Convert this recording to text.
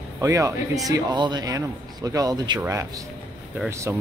Oh yeah, you can see all the animals. Look at all the giraffes. There are so